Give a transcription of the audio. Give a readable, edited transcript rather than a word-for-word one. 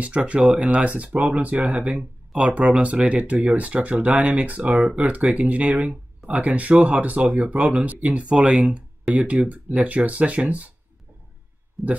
Structural analysis problems you are having, or problems related to your structural dynamics or earthquake engineering. I can show how to solve your problems in following YouTube lecture sessions. The